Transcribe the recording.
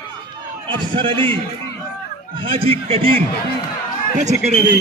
افسر علي حاجي قدیر ټچ کړی دی.